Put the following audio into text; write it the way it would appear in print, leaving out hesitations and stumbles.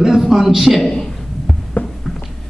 Left unchecked.